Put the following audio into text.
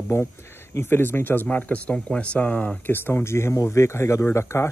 Bom? Infelizmente as marcas estão com essa questão de remover carregador da caixa.